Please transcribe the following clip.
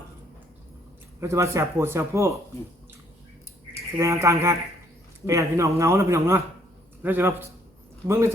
แล้วจะว่าแสบโพดแสบโพ แสดงอาการครับไปอยากพี่น้องเงาแล้วพี่น้องเนาะ แล้วจะว่า เบิ้งใน